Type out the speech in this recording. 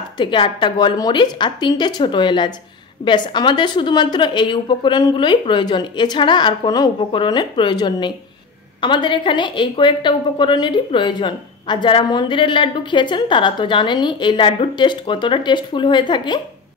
থেকে 8টা গোলমরিচ আর 3টে ছোটো এলাচ। ব্যাস, আমাদের শুধুমাত্র এই উপকরণগুলোই প্রয়োজন, এছাড়া আর কোনো উপকরণের প্রয়োজন নেই। আমাদের এখানে এই কয়েকটা উপকরণেরই প্রয়োজন। আর যারা মন্দিরের লাড্ডু খেয়েছেন তারা তো জানেনই এই লাড্ডুর টেস্ট কতটা টেস্টফুল হয়ে থাকে।